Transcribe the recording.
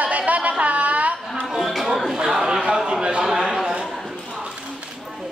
ไตเติ้ลนะคะ เข้าจริงเลยใช่ไหม